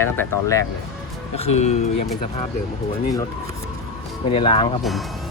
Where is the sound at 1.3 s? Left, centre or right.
Centre.